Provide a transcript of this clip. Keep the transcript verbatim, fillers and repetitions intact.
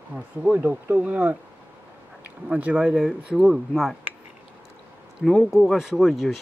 すごい独特な味わいですごいうまい。濃厚がすごいジューシー。